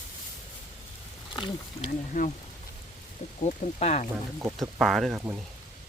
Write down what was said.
มาเนี่ยเฮา ทั้งกบทั้งปลา มาทั้งกบทั้งปลาด้วยครับมื้อนี้